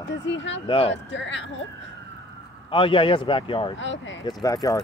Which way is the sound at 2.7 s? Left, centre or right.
Left.